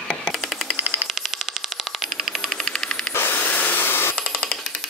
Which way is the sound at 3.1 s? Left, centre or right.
Left.